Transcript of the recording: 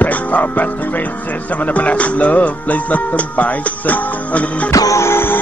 Far past the faces, seven everlasting love, blaze left them bites.